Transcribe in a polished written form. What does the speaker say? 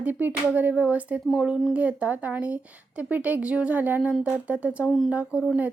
आधी पीठ वगैरे व्यवस्थित मळून घेतात आणि ते पीठ एकजीव झाल्यानंतर त्याचा उंडा करून.